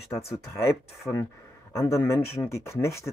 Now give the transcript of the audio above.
Dazu treibt, von anderen Menschen geknechtet.